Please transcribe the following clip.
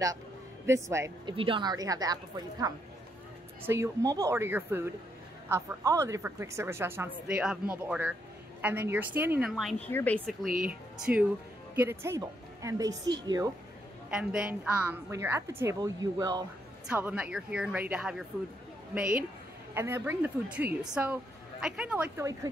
Up this way if you don't already have the app before you come. So you mobile order your food for all of the different quick service restaurants. They have mobile order. And then you're standing in line here basically to get a table, and they seat you. And then when you're at the table, you will tell them that you're here and ready to have your food made, and they'll bring the food to you. So I kind of like the way